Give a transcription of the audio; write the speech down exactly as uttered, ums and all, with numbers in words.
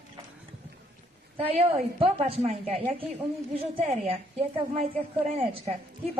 Ta joj, popatrz, Mańka, jakiej u niej biżuteria, jaka w majtkach koreneczka. Chyba.